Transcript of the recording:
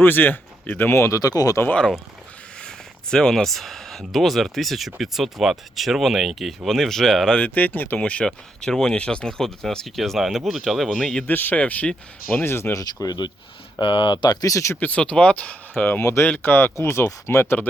Друзі, йдемо до такого товару. Це у нас дозер 1500 Вт, червоненький. Вони вже раритетні, тому що червоні зараз надходити, наскільки я знаю, не будуть, але вони і дешевші, вони зі знижечкою йдуть. Так, 1500 Вт, моделька, кузов 1,10 м.